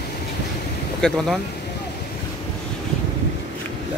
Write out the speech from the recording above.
Oke teman-teman.